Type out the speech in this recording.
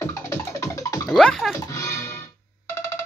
Wah.